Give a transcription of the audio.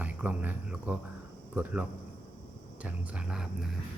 ายกล้องนะ แล้วก็ปลดล็อก จากองศาราบนะฮะ